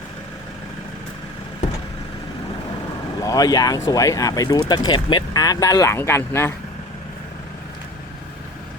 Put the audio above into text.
ล้อยางสวยไปดูตะเข็บเม็ดอาร์คด้านหลังกันนะ